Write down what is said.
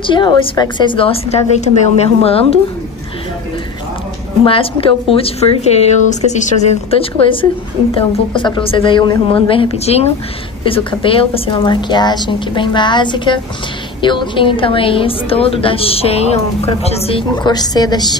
Dia hoje, espero que vocês gostem. Gravei também eu me arrumando o máximo que eu pude, porque eu esqueci de trazer tanta coisa. Então vou postar pra vocês aí eu me arrumando bem rapidinho. Fiz o cabelo, passei uma maquiagem aqui bem básica. E o lookinho então é esse, todo da Shein, um croppedzinho, corset da Shein.